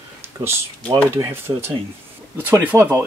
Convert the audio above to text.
Because why would we have 13? The 25 volt